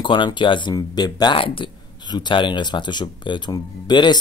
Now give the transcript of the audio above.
می‌کنم که از این به بعد زودتر این قسمتاشو بهتون.